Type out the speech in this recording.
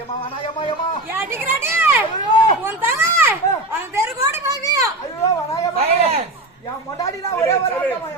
அடிக்கிறாடி உன் தலை அந்த தெரு கோடி பாவியா. ஐயோ வனாயம்மா, என் பொண்டாட்டினா ஒரே ஒரு ஆள்.